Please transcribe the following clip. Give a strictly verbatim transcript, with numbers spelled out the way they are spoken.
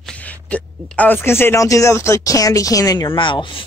I was gonna say, don't do that with the candy cane in your mouth.